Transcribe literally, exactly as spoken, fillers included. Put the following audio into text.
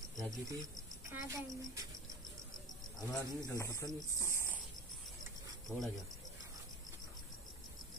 क्या की थी? हमारा नहीं डल सकता नहीं थोड़ा जा।